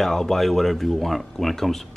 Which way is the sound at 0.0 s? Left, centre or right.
Centre.